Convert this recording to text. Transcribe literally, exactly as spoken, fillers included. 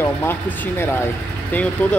Ó, Marcos Shineray. Tenho toda